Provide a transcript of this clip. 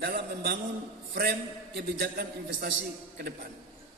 Dalam membangun frame kebijakan investasi ke depan.